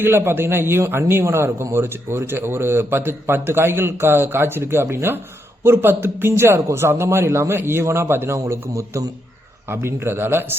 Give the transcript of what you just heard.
பார்த்தீங்கன்னா அன்ஈவனாக இருக்கும். ஒரு ஒரு ஒரு 10 காய்கள் காய்ச்சிருக்கு அப்படின்னா ஒரு 10 பிஞ்சாக இருக்கும். ஸோ அந்த மாதிரி இல்லாமல் ஈவனாக பார்த்தீங்கன்னா உங்களுக்கு முத்தும் அப்படின்றதால.